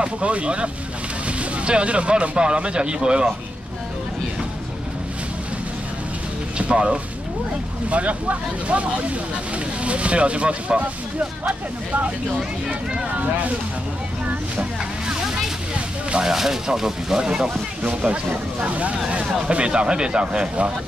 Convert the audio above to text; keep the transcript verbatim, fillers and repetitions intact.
不可以。最后这两包两百，人欲食鱼皮无？一百咯。最后这包一百。哎呀，彼臭臭皮皮，就当不用带钱。彼袂当，彼袂当，嘿啊。